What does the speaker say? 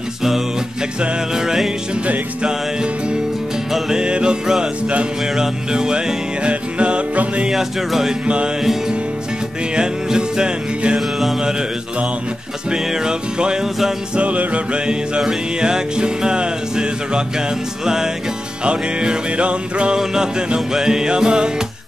Slow acceleration takes time. A little thrust and we're underway, heading out from the asteroid mines. The engine's 10 kilometers long, a spear of coils and solar arrays. Our reaction mass is rock and slag. Out here we don't throw nothing away. I'm a